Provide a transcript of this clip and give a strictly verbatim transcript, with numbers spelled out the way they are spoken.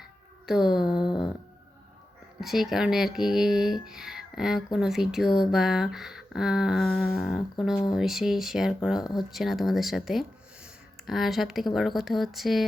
তো সেই কারণে আর কি কোনো ভিডিও বা কোনো ইসেই শেয়ার করা হচ্ছে না তোমাদের সাথে। আর সবথেকে বড় কথা হচ্ছে।